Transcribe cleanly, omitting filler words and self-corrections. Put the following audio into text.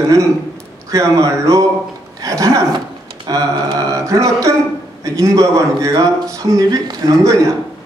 그야말로 대단한 그런 어떤 인과관계가 성립이 되는 거냐.